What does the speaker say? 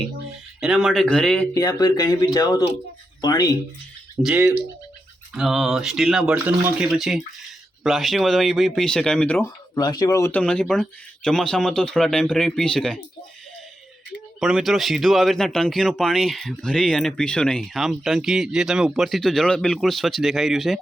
એના માટે ઘરે યા ફિર કંઈ બી જાઓ તો પાણી જે સ્ટીલના બર્તનમાં કે પછી પ્લાસ્ટિકમાં તમે એ બી પી શકાય મિત્રો. પ્લાસ્ટિકવાળું ઉત્તમ નથી, પણ ચોમાસામાં તો થોડા ટાઈમ પર પી શકાય. પણ મિત્રો, સીધું આવી રીતના ટંકીનું પાણી ભરી અને પીશો નહીં. આમ ટંકી જે તમે ઉપરથી તો જળ બિલકુલ સ્વચ્છ દેખાઈ રહ્યું છે.